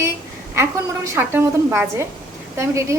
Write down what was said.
এখন মোটামুটি 7টার মতন বাজে, তো আমি রেডি।